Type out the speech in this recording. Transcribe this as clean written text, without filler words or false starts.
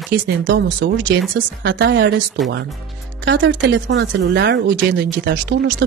Përkisnin dhomës së urgjencës, ata e arrestuan. Katër telefona celularë u gjendën gjithashtu në shtëpinë.